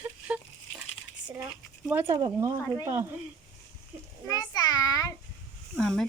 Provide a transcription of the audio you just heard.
เสร็จแล้ว ว่าจะแบบงอกหรือเปล่า แม่จ๋า อ่าไม่